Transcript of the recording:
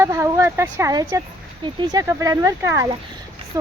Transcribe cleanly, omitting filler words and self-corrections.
भाऊ आता शाळेच्या पीटीच्या कपड्यांवर का आला? सो.